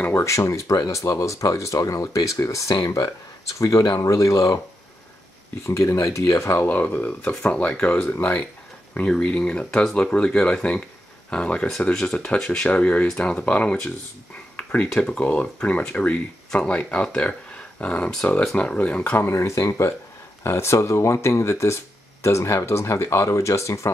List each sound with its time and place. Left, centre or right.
0.0 s speech: left
5.7 s speech: left
6.7 s speech: left
8.9 s speech: centre
14.6 s a sound: centre
15.0 s speech: centre
19.1 s speech: left